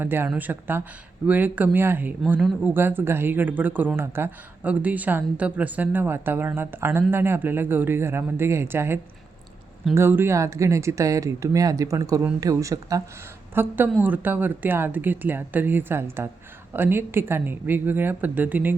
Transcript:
आणू शकता. वेळ कमी आहे म्हणून उगाच घाई गडबड करू नका. अगदी शांत प्रसन्न वातावरणात आनंदाने आपल्याला गौरी घरामध्ये घ्यायच्या आहेत. गौरी आत घेण्याची तयारी तुम्ही आधी पण करून ठेवू शकता. फक्त मुहूर्तावरती आत घेतल्या तरीही चालतात. अनेक ठिकाणी वेगवेगळ्या पद्धतीने.